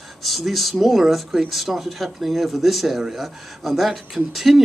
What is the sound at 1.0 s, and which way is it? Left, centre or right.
Speech, centre.